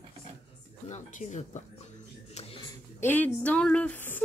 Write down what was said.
Non, tu veux pas. Et dans le fond.